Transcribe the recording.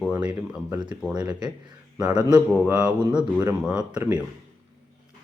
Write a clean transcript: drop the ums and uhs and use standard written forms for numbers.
പോകണേലും അമ്പലത്തിൽ പോകണേലൊക്കെ നടന്നു പോകാവുന്ന ദൂരം മാത്രമേ ഉള്ളൂ.